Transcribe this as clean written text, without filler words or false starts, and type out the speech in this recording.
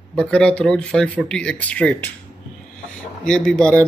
बकरा तरोज 540 एक्सट्रेट, ये भी 12।